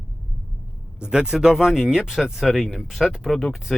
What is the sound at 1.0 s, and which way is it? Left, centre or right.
A man's voice, centre.